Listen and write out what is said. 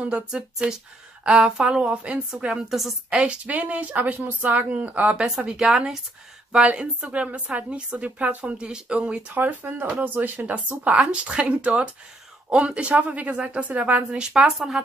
170 Follower auf Instagram. Das ist echt wenig, aber ich muss sagen, besser wie gar nichts, weil Instagram ist halt nicht so die Plattform, die ich irgendwie toll finde oder so. Ich finde das super anstrengend dort. Und ich hoffe, wie gesagt, dass ihr da wahnsinnig Spaß dran habt.